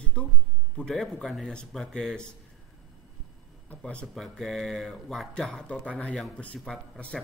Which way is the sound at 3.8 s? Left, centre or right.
Centre.